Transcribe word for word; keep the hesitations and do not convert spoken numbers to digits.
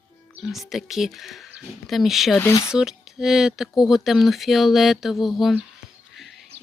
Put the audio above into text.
Ось такі. Там іще один сорт такого темно-фіолетового.